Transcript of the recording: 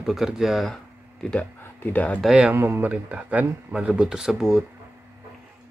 Bekerja, tidak ada yang memerintahkan motherboard tersebut.